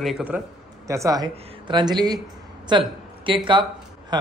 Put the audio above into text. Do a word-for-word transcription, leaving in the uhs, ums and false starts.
एकत्र त्याचा आहे. तर अंजली, चल केक काप. हां.